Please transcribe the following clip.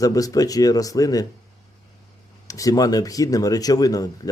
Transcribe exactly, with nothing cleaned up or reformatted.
Забезпечує рослини всіма необхідними речовинами для.